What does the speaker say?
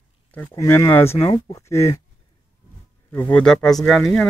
Tá comendo elas não, porque eu vou dar pras galinhas, né?